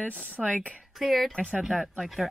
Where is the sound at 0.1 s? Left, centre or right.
Centre.